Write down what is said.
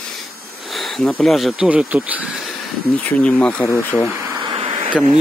На пляже тоже тут ничего нема хорошего. Камней.